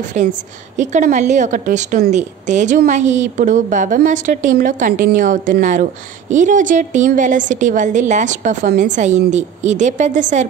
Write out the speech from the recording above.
Friends, ఇక్కడ మళ్ళీ ఒక ట్విస్ట్ ఉంది. తేజు మహి ఇప్పుడు బాబా మాస్టర్ టీంలో కంటిన్యూ అవుతున్నారు. ఈరోజే టీం వెలాసిటీ వాళ్ళది లాస్ట్ పర్ఫార్మెన్స్ అయ్యింది. ఇదే పెద్ద.